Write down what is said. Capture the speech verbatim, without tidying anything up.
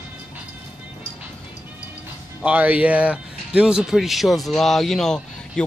Alright, yeah. This was a pretty short vlog. You know, your